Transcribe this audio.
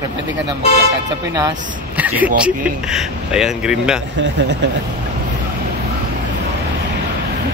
Pwede ka na maglakad sa Pinas. Jaywalking. Ayan, green na.